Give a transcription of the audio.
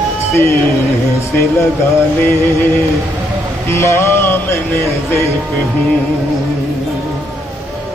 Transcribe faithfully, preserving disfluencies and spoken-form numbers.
सीने से लगा ले माँ मैं नेज़े पे हूँ।